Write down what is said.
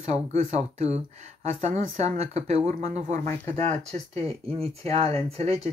Sau G sau T, asta nu înseamnă că pe urmă nu vor mai cădea aceste inițiale, înțelegeți?